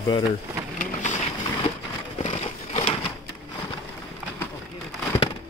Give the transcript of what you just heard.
Better.